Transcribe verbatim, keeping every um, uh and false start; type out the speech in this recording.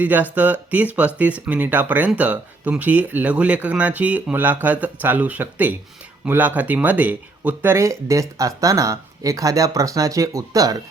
जास्त तीस पस्तीस मिनिटापर्यंत तुमची लघुलेखनाची मुलाखत चालू शकते. मुलाखतीमध्ये उत्तरे देत असताना एखाद्या प्रश्नाचे उत्तर.